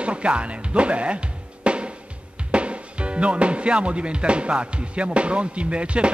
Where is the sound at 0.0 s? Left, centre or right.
Right.